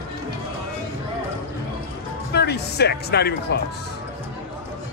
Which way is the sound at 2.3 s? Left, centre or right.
Left.